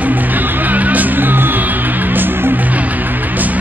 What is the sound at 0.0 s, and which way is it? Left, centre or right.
Music, right.